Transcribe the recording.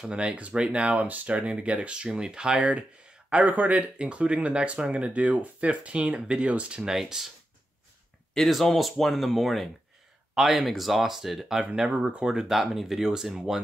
For the night, because right now I'm starting to get extremely tired. I recorded, including the next one I'm going to do, 15 videos tonight. It is almost 1 in the morning. I am exhausted. I've never recorded that many videos in one